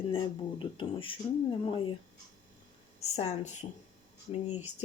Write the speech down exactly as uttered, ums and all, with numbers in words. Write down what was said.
Не буду, тому що, ну, немає сенсу. Мені їх.